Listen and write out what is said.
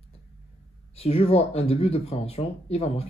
Si je vois un début de préhension, il va marquer.